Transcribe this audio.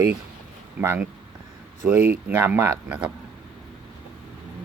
วยงามมากนะครับ